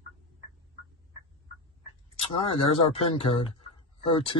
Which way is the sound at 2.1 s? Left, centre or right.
Centre.